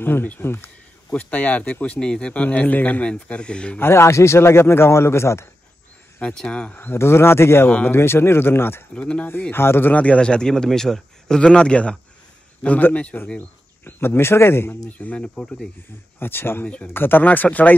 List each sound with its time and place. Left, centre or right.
0.0 s a man's voice: left
1.1 s speech: left
3.8 s a man's voice: left
6.3 s a man's voice: centre
6.7 s a man's voice: left
8.9 s a man's voice: centre
9.5 s a man's voice: left
14.9 s a man's voice: left
16.2 s a man's voice: left